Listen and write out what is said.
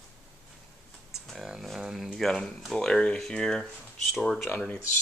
And then you got a little area here, storage underneath the